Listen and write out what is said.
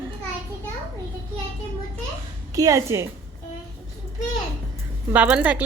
কি আছে? বাবান থাকলে।